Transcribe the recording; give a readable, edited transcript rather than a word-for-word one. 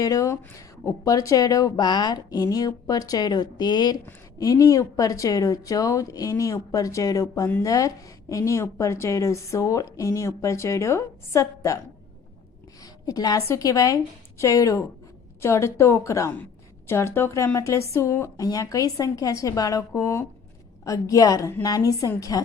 ચડ્યો, ઉપર ચડ્યો 12, એની ઉપર ચડ્યો 13, એની ઉપર ચડ્યો 14, એની ઉપર ચડ્યો 15, એની ઉપર ચડ્યો 16, એની ઉપર ચડ્યો 17. એટલે આ શું કહેવાય? ચડ્યો, ચડતો ક્રમ. ચડતો ક્રમ એટલે શું? અહીંયા કઈ સંખ્યા છે બાળકો? 11, નાની સંખ્યા.